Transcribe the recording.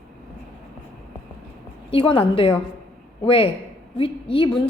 이건 안 돼요. 왜? 이 문제.